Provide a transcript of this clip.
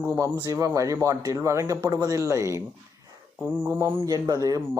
குங்குமம் சிவ வழிபாட்டில் வழங்கப்படுவதில்லை. குங்குமம் என்பது.